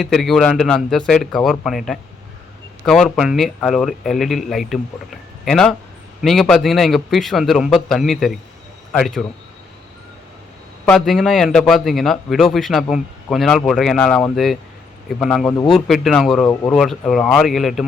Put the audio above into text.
தெருக்கி விடான்ட்டு நான் இந்த side cover பண்ணிட்டேன். கவர் பண்ணி அதில் ஒரு எல்இடி லைட்டும் போட்டுட்டேன். ஏன்னா நீங்கள் பார்த்தீங்கன்னா எங்கள் ஃபிஷ் வந்து ரொம்ப தண்ணி தெறி அடிச்சுடும். பார்த்தீங்கன்னா என்கிட்ட பார்த்தீங்கன்னா விடோ ஃபிஷ் நான் இப்போ கொஞ்ச நாள் போட்டிருக்கேன். ஏன்னா நான் வந்து இப்போ நாங்கள் வந்து ஊர் போய்ட்டு நாங்கள் ஒரு வருஷம் ஒரு 6, 7, 8.